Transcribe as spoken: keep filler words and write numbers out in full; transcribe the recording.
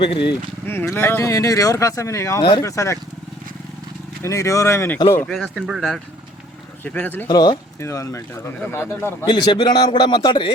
ಬೇಕ್ರಿ. ಆಯ್ತು, ನಿನಗೆ ರಿವರ್ ಕಳ್ಸ ಮಿನಿಗೆ ಅವ ಕಳ್ಸಲ್ಲ ನಿನಗೆ ರಿವರ್ ಮಿನಿಗೆ. ಹಲೋ. ಸಿಪ್ಪೆಗೆ ಹಚ್ತೀನಿ ಬಿಡು, ಡೈರೆಕ್ಟ್ ಸಿಪ್ಪೆಗೆ ಹಚ್ಚಲಿ. ಹಲೋ. ಇದು ಒಂದು ಮಿನಿಟ್. ಇಲ್ಲಿ ಶಬೀರ್ ಅಣ್ಣ ಅವ್ರು ಕೂಡ ಮಾತಾಡ್ರಿ.